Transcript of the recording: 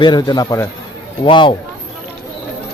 বের হইতে না পারে। ওয়াও।